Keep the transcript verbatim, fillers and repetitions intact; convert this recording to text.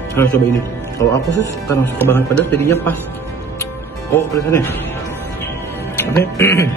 Harus coba ini. Kalau aku sih karena suka banget pedas jadinya pas. Oh, pedesannya. Oke.